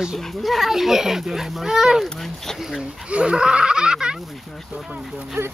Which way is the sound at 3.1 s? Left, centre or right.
Right.